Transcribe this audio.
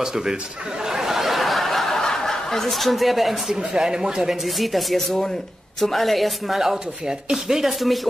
Was du willst. Es ist schon sehr beängstigend für eine Mutter, wenn sie sieht, dass ihr Sohn zum allerersten Mal Auto fährt. Ich will, dass du mich